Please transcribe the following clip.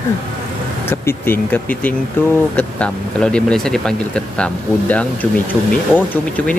Kepiting, kepiting tu ketam. Kalau di Malaysia dipanggil ketam. Udang, cumi-cumi. Oh, cumi-cumi.